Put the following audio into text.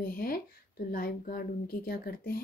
है तो life guard उनकी क्या करते हैं?